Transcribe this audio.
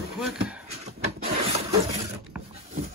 Real quick.